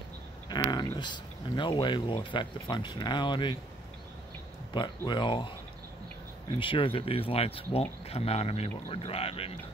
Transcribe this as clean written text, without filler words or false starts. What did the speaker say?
And this in no way will affect the functionality, but will ensure that these lights won't come out of me when we're driving.